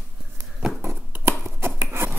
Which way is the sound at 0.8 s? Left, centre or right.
Right.